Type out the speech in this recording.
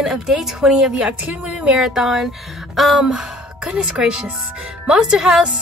Of day 20 of the October movie marathon. Goodness gracious. Monster House.